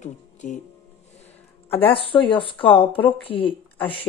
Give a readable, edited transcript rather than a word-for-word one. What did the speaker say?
Tutti. Adesso io scopro chi ha scelto.